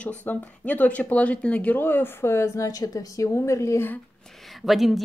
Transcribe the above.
Там нет вообще положительных героев, значит, все умерли в один день.